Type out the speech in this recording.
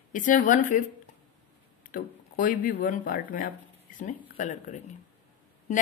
इसमें 1/5, तो कोई भी 1 पार्ट में आप इसमें कलर करेंगे।